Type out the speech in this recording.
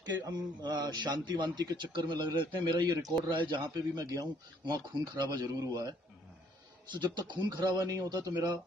कि हम शांति वांति के चक्कर में लग रहे थे। मेरा ये रिकॉर्ड रहा है, जहां पे भी मैं गया हूं वहां खून खराबा जरूर हुआ है। सो जब तक खून खराबा नहीं होता तो मेरा।